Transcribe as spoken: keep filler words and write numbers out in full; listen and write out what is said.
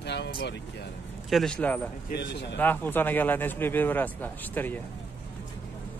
Kami bor ikki yarim. Kelishiladi. Kelishiladi. Naqd pul sanaganlar necha pulga berib berasizlar ishtirga?